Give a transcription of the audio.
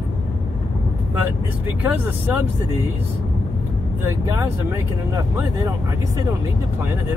But it's because of subsidies, the guys are making enough money. They don't, I guess they don't need to plant it. They